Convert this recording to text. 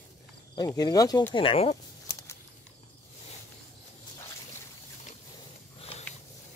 Mấy khi nó rớt xuống thấy nặng lắm.